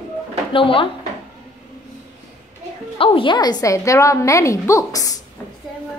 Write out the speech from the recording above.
No more? Oh yeah, you say there are many books. There.